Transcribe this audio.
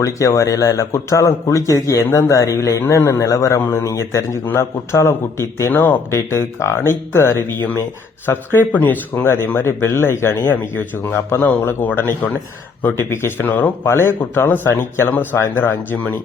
குளிக்க வரையில இல்லை குற்றாலம் குளிக்கிறதுக்கு எந்தெந்த அருவியில் என்னென்ன நிலவரம்னு நீங்கள் தெரிஞ்சுக்கணும்னா குற்றாலம் குட்டி தினம் அப்டேட்டு அனைத்து அருவியுமே சப்ஸ்கிரைப் பண்ணி வச்சுக்கோங்க. அதே மாதிரி பெல் ஐக்கானையும் அமைக்க வச்சுக்கோங்க. அப்போ தான் உங்களுக்கு உடனே நோட்டிஃபிகேஷன் வரும். பழைய குற்றாலம் சனிக்கிழமை சாயந்தரம் 5 மணி.